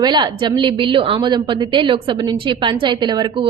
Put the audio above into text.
ఒకవేళ జమిలీ బిల్లు ఆమోదం పొందితే లోక్సభ నుంచి పంచాయతీల వరకు.